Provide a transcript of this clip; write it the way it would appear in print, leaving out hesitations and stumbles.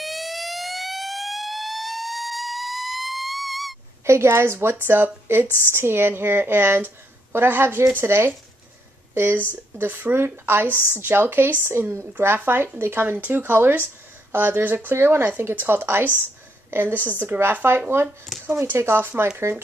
Hey guys, what's up? It's Tian here, and what I have here today is the Froote Ice Gel Case in graphite. They come in two colors. There's a clear one, I think it's called Ice, and this is the graphite one. So let me take off my current